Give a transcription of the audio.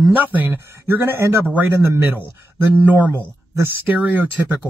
Nothing, you're going to end up right in the middle, the normal, the stereotypical.